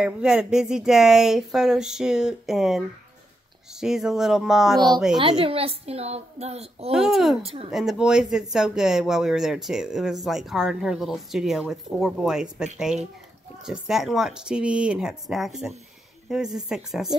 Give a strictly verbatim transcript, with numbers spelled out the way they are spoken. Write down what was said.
We've had a busy day, photo shoot, and she's a little model baby. well, I've been resting all those all the time. And the boys did so good while we were there too. It was like hard in her little studio with four boys, but they just sat and watched T V and had snacks, and it was a successful.